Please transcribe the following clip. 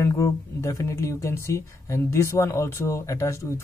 Group definitely you can see, and this one also attached with.